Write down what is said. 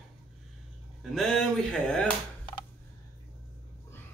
And then we have